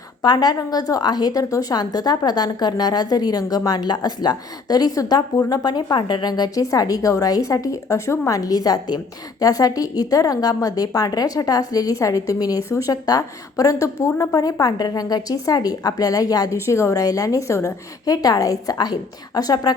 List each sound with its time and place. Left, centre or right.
0.2 s a woman's voice: left
5.5 s speech: left
6.6 s a woman's voice: left
8.4 s a woman's voice: left
12.6 s a woman's voice: left
14.3 s a woman's voice: left
16.6 s a woman's voice: left
16.9 s a woman's voice: left
18.0 s a woman's voice: left